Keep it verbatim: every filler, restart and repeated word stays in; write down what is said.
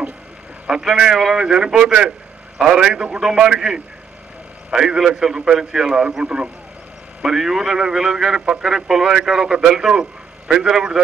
అట్లనే ఎవరైనా చనిపోతే ఆ రైతు కుటుంబానికి ఐదు లక్షల రూపాయలు ఇచ్చి ఆదుకుంటున్నాం. మరి ఈ ఊర్లో నాకు తెలియదు కానీ పక్కనే కొలవాయి కాడ ఒక దళితుడు పెంచరగుడి.